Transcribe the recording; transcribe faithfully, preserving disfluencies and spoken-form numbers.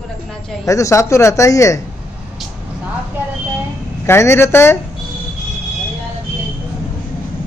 रखना चाहिए। अरे तो साफ तो रहता ही है। साफ क्या रहता है? काहे नहीं रहता है? अरे यार, अभी ऐसे।